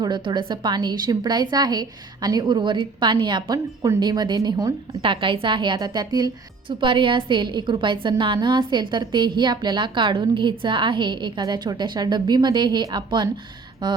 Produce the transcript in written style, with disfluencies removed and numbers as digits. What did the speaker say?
थोडं थोडंसं पाणी शिंपडायचं आहे आणि उर्वरित पाणी आपण कुंडीमध्ये नेऊन टाकायचं आहे. आता त्यातील सुपारी असेल, 1 रुपयाचं नाणं असेल तर तेही आपल्याला काढून घ्यायचं आहे. एखाद्या छोट्याशा डब्बीमध्ये हे आपण